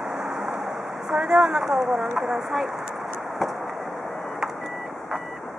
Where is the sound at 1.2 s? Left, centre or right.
Centre.